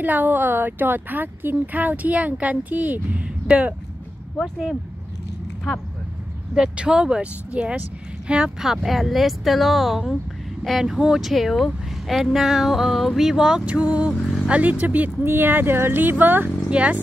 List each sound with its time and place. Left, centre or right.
0.0 s speech: right
4.4 s speech: centre
6.5 s speech: centre
13.7 s speech: centre
14.2 s speech: centre
14.5 s speech: centre